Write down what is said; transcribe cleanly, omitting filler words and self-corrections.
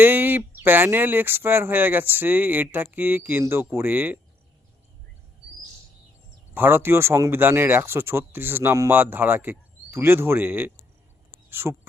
এই panel expire হয়ে গেছে, এটাকে কেন্দ্র করে ভারতীয় সংবিধানের 136 নম্বর ধারাকে তুলে ধরে।